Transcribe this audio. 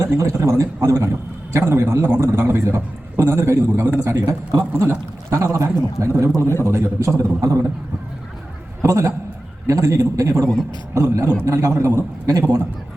നിങ്ങളുടെ ഇഷ്ടത്തിന് പറഞ്ഞ് അതിവിടെ കാണിക്കണം. ചേട്ടൻ തന്നെ നല്ല കോൺഫിഡൻസ് താങ്കളുടെ ഫേസിൽ കേട്ടോ. ഒരു നിറഞ്ഞൊരു കൈ കൊടുക്കുക. അവർ തന്നെ സ്റ്റാർട്ട് ചെയ്യട്ടെ. അപ്പോൾ ഒന്നുമില്ല, താങ്കൾ അവിടെ ബാഗ് തന്നു അതിനകത്ത് വിലപിടിപ്പുള്ളതില്ലേ അതോ ധൈര്യമായിട്ട് വിശ്വാസം തരുള്ളൂ. അത് പറയട്ടെ. അപ്പോൾ ഒന്നുമില്ല, ഗംഗ തിരിഞ്ഞിരിക്കുന്നു. ഗംഗ എപ്പോൾ പോകുന്നു? അത് പറഞ്ഞില്ല, അത് കൊള്ളാം. ഞാൻ അല്ലെങ്കിൽ എടുക്കാൻ പോകുന്നു. ഗംഗ ഇപ്പോൾ പോകണ്ട.